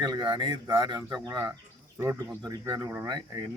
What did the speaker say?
కానీ దారి అంతా కూడా రోడ్డు కొంత రిపేర్లు కూడా ఉన్నాయి. అవన్నీ.